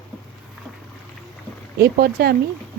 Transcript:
এই পর্যায়ে আমি